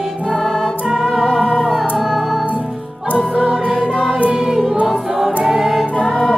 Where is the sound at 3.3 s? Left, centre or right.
Right.